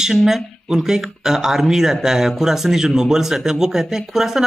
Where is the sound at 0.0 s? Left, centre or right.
Centre.